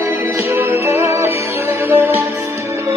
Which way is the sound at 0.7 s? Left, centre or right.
Right.